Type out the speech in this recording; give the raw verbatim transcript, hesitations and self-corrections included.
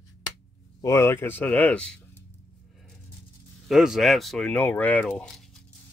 Boy, like I said, that is, there's absolutely no rattle.